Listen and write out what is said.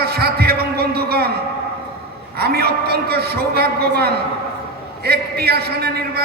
সাথী এবং বন্ধুগণ, আমি অত্যন্ত সৌভাগ্যবান, একটি আসনে নির্বাচন।